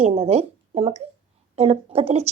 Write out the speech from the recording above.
ചെയ്യുന്നത് നമുക്ക് എളുപ്പത്തിൽ.